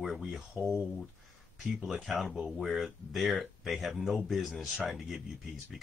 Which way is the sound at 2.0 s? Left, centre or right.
Centre.